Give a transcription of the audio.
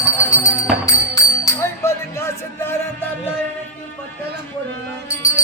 50 காசு தரேன் தாத்தா, எனக்கு பட்டணம் பொடி.